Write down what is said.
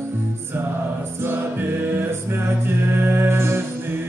Царство безмятежных.